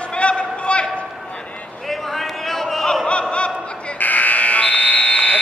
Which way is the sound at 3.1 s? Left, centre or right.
Left.